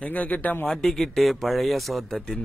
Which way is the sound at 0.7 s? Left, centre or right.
Centre.